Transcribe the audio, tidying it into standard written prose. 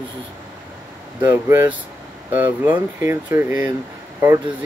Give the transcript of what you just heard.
the risk of lung cancer and heart disease.